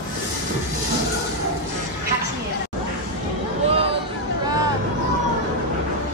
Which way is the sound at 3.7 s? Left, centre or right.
Right.